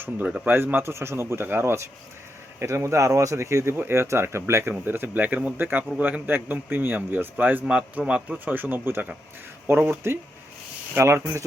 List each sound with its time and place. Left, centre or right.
0.4 s a man's voice: right